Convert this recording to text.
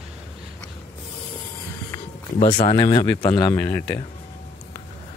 बस आने में अभी 15 मिनट है।